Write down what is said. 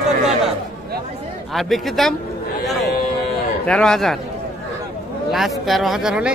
আর বিক্রির দাম 13,000। লাস্ট 13,000 হলে।